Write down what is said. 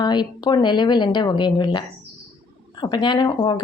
ഇപ്പോൾ നിലവിൽ എന്റെ ബൊഗൈൻവില്ല. അപ്പം ഞാൻ.